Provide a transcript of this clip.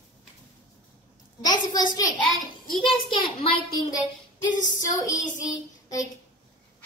That's the first trick, and you guys might think that this is so easy, like